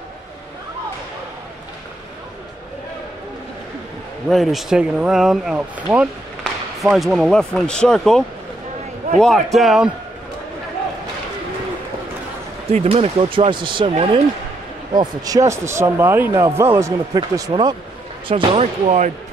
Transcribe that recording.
Raiders taking around out front. Finds one on the left wing circle. Blocked down. DiDomenico tries to send one in off the chest of somebody. Now Vella's going to pick this one up. Sends a rink wide.